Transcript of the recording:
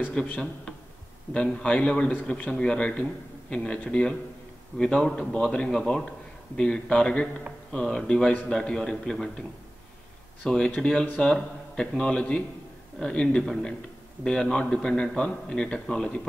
Description, then high level description we are writing in HDL without bothering about the target device that you are implementing. So HDLs are technology independent, they are not dependent on any technology.